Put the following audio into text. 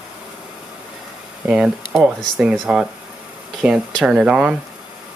And oh, this thing is hot. Can't turn it on.